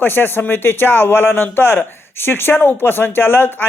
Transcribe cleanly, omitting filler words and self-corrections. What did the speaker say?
समितीच्या अहवालानंतर शिक्षण उपसंचालक.